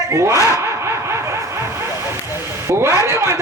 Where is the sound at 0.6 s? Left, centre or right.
Right.